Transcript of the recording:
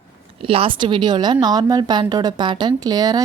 Last வீடியோவில் normal பேண்ட்டோட pattern கிளியராக.